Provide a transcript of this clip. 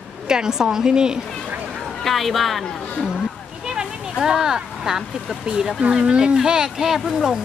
แก่งซองที่นี่ ใกล้บ้าน ก็30 กว่าปีแล้วค่ะแต่แค่เพิ่งลง